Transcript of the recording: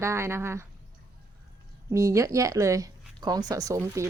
ได้นะคะ มีเยอะแยะเลยของสะสมตี